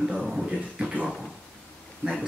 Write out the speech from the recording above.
Да, входять в п'ятерку.